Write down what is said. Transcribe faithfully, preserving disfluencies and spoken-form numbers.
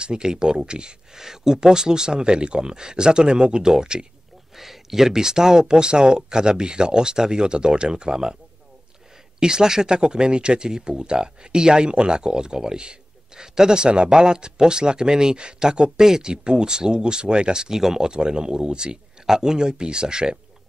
I poručih: U poslu sam velikom, zato ne mogu doći, jer bi stao posao kada bih ga ostavio da dođem k vama. I slaše tako k meni četiri puta, i ja im onako odgovorih. Tada Sanabalat posla k meni tako peti put slugu svojega s knjigom otvorenom u ruci, a u njoj pisaše.